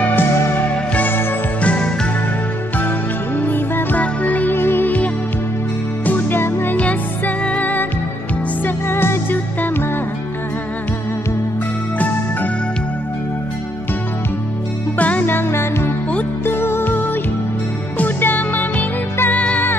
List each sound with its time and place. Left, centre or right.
0.0 s music: left
3.3 s music: left
6.8 s music: centre
15.0 s music: centre